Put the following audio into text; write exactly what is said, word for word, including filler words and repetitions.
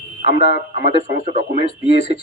আমরা আমাদের সমস্ত ডকুমেন্টস দিয়ে এসেছি।